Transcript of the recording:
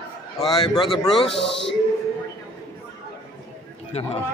Hi, Brother Bruce.